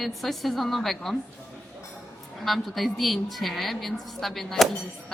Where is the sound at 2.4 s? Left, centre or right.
Centre.